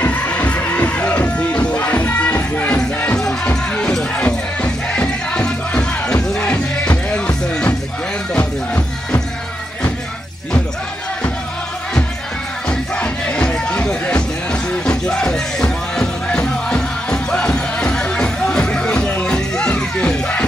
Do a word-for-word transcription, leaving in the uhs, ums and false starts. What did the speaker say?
And from these little people dancing out here, that is beautiful. The little grandsons, the granddaughters. Beautiful. And our jingle dress dancers just a smiling. Looking good there, ladies, looking good.